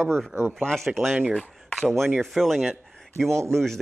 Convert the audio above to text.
Rubber or plastic lanyard, so when you're filling it, you won't lose the